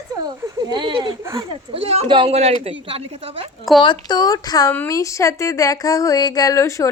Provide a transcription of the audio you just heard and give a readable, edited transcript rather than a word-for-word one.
অঙ্গনওয়াড়িতে। কত ঠাম্মির সাথে দেখা হয়ে গেল।